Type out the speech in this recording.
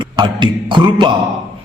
అట్టి కృప.